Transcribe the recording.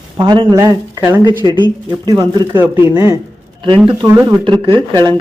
பாருங்களேன், கிழங்கு செடி எப்படி வந்திருக்கு அப்படின்னு. 2 துளிர் விட்டுருக்கு கிழங்கு.